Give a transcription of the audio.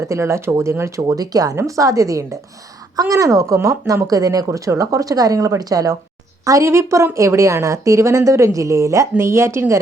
തരത്തിലുള്ള ചോദ്യങ്ങൾ ചോദിക്കാനും സാധ്യതയുണ്ട്. അങ്ങനെ നോക്കുമ്പോൾ നമുക്കിതിനെക്കുറിച്ചുള്ള കുറച്ച് കാര്യങ്ങൾ പഠിച്ചാലോ. അരുവിപ്പുറം എവിടെയാണ്? തിരുവനന്തപുരം ജില്ലയിൽ നെയ്യാറ്റിൻകര.